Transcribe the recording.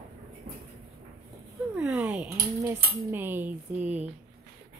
All right, and Miss Maisie.